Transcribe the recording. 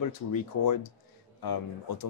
To record.